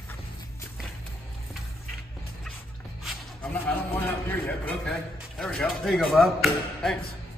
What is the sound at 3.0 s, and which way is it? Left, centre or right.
Speech, centre.